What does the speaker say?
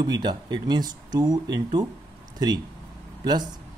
Beta, it means 2 into 3 plus.